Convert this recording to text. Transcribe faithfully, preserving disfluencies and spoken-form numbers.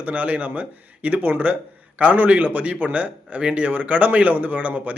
நாம இது போன்ற காணொளிகளை பதிவு பண்ண வேண்டிய ஒரு கடமையில வந்து நம்ம பதிவு.